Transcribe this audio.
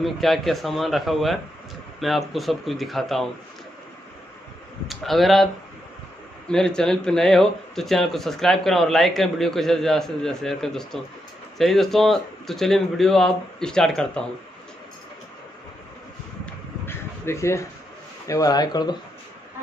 में क्या क्या सामान रखा हुआ है मैं आपको सब कुछ दिखाता हूँ। अगर आप मेरे चैनल पर नए हो तो चैनल को सब्सक्राइब करें और लाइक करें, वीडियो को ज़्यादा से ज़्यादा शेयर करें दोस्तों। चलिए दोस्तों, तो चलिए मैं वीडियो आप स्टार्ट करता हूँ। देखिए एक बार हाई कर दो।